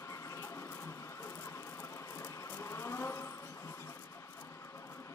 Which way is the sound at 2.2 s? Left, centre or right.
Left.